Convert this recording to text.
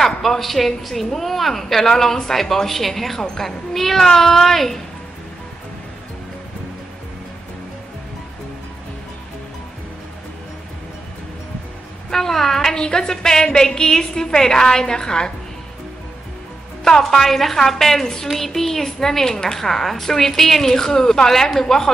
กับ ball chain สีม่วง เดี๋ยวเราลองใส่ ball chain ให้เขากัน นี่เลย น่ารัก อันนี้ก็จะเป็นเบกกี้ที่เฟยได้นะคะ ต่อไปนะคะเป็น Sweeties นั่นเองนะคะ Sweetie อันนี้คือตอนแรกนึกว่าเขา